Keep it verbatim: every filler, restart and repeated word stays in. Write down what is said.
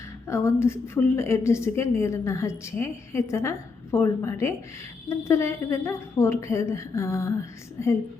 ಒಂದು ಫುಲ್ ಎಡ್ಜಸ್ಸಿಗೆ ನೀರನ್ನು ಹಚ್ಚಿ ಈ ಥರ ಫೋಲ್ಡ್ ಮಾಡಿ, ನಂತರ ಇದನ್ನು ಫೋರ್ಕ್ ಹೆಲ್ಪ್.